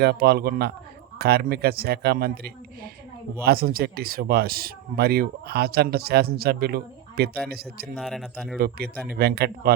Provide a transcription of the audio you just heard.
పాల్గొన్న కార్మిక శాఖ మంత్రి వాసంశెట్టి సుభాష్ మరియు ఆచంట శాసనసభ్యులు పితాని సత్యనారాయణ తనయుడు పితాని వెంకట్.